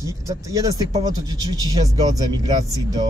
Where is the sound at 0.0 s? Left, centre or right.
Centre.